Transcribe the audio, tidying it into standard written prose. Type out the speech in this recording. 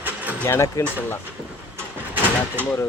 எனக்குன்னு சொல்லலாம். எல்லாத்துக்குமே ஒரு.